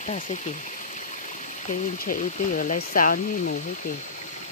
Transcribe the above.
Ta sẽ chỉ cái chạy cái ở lại sao như mù hết chị.